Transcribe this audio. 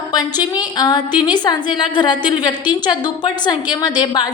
पंचमी तिन्ही सांजेला घरातील व्यक्तींच्या दुप्पट संख्येमध्ये.